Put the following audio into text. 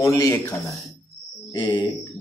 Only एक खाना है, एक।